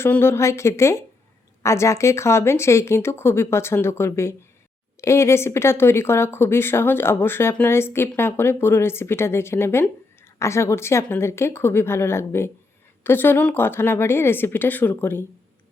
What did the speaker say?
সুন্দর হয় খেতে, আর যাকে খাওয়াবেন সেই কিন্তু খুবই পছন্দ করবে। এই রেসিপিটা তৈরি করা খুবই সহজ, অবশ্যই আপনারা স্কিপ না করে পুরো রেসিপিটা দেখে নেবেন। আশা করছি আপনাদেরকে খুবই ভালো লাগবে। তো চলুন কথা না বাড়িয়ে রেসিপিটা শুরু করি।